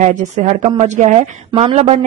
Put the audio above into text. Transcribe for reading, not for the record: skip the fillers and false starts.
है, जिससे हड़कंप मच गया है। मामला बढ़ने।